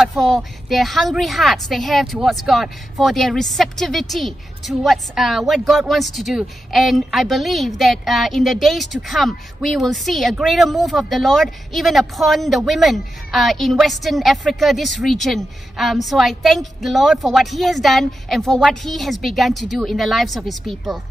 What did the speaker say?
For their hungry hearts they have towards God, for their receptivity towards what God wants to do. And I believe that in the days to come, we will see a greater move of the Lord even upon the women in Western Africa, this region. So I thank the Lord for what He has done and for what He has begun to do in the lives of His people.